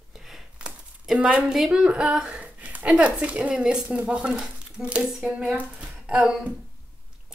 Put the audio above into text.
In meinem Leben ändert sich in den nächsten Wochen ein bisschen mehr.